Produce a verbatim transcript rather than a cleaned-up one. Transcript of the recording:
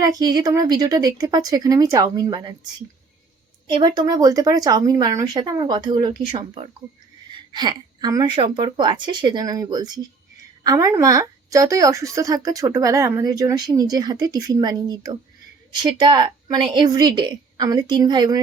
রাখি যে তোমরা ভিডিওটা দেখতে পাচ্ছ, এখানে আমি চাউমিন বানাচ্ছি। এবার তোমরা বলতে পারো চাউমিন বানানোর সাথে আমার কথাগুলোর কি সম্পর্ক? হ্যাঁ, আমার সম্পর্ক আছে, সেজন্য আমি বলছি। আমার মা যতই অসুস্থ থাকতো ছোটোবেলায়, আমাদের জন্য সে নিজের হাতে টিফিন বানিয়ে দিত। সেটা মানে এভরিডে আমাদের তিন ভাই বোনের।